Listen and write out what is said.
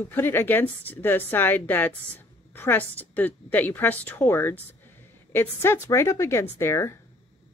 Put it against the side that's pressed, that you press towards, it sets right up against there.